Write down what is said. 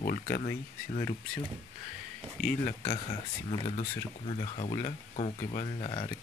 Volcán ahí haciendo erupción. Y la caja simulando ser como una jaula, como que va en la arca.